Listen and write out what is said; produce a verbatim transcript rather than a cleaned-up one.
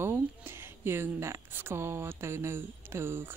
យើងដាក់ស្ករទៅនៅទៅ។